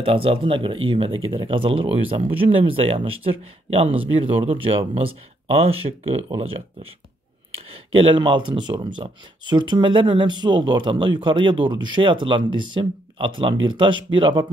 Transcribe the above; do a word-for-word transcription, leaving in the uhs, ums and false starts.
Azaldığına göre ivme de giderek azalır. O yüzden bu cümlemiz de yanlıştır. Yalnız bir doğrudur. Cevabımız A şıkkı olacaktır. Gelelim altıncı sorumuza. Sürtünmelerin önemsiz olduğu ortamda yukarıya doğru düşey atılan cisim, atılan bir taş bir apartman